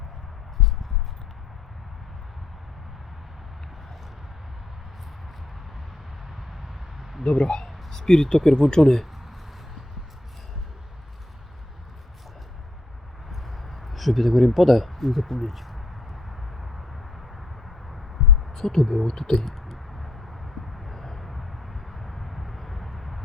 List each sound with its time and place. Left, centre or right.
7.3 s speech: left
7.6 s speech: centre
13.3 s speech: centre
18.5 s speech: centre
19.5 s a sound: centre
21.2 s vehicle: centre